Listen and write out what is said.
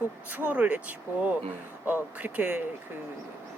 수호를 외치고 그렇게 그.